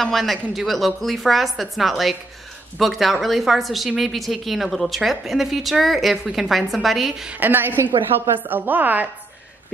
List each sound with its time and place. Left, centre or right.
0.0 s a woman's voice: centre
7.3 s speech: right